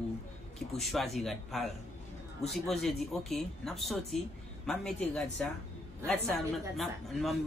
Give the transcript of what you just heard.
ki pou chwazi rad pa l. Ou sipoze di, ok, n ap soti, m ap mete rad sa, rad sa, m ap.